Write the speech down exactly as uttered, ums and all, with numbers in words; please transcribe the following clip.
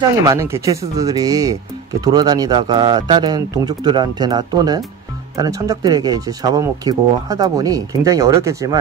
굉장히 많은 개체수들이 돌아다니다가 다른 동족들한테나 또는 다른 천적들에게 이제 잡아먹히고 하다 보니 굉장히 어렵겠지만.